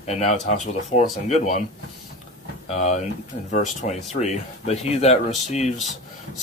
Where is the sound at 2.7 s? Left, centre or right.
Left.